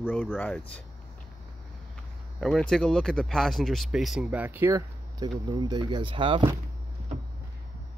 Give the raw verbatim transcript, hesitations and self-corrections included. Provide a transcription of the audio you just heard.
Road rides. And we're gonna take a look at the passenger spacing back here. Take a look at the room that you guys have.